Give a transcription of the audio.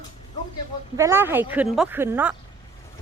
เวลาให้ขึ้นบ่ขึ้นเนาะ